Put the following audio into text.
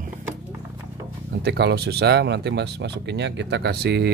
Nanti kalau susah, nanti masukinnya kita kasih